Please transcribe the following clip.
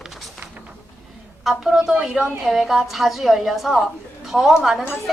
앞으로도 이런 대회가 자주 열려서 더 많은 학생.